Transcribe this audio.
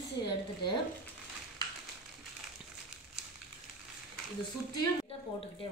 எடுத்துட்டு இது சுற்றியும் போட்டுக்கிட்டே.